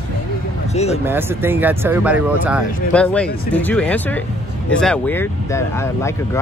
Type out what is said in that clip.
Look, man, that's the thing. You got to tell everybody Roll Tide. But wait, did you answer it? Is that weird that I like a girl?